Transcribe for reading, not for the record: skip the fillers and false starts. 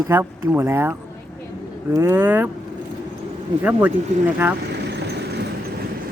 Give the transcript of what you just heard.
ครับกินหมดแล้ว ปึ๊บ นี่ครับหมดจริงๆนะครับ